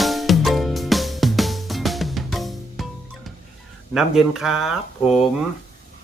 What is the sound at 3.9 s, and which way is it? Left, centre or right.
Speech, centre.